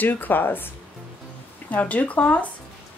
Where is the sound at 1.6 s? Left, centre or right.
Left.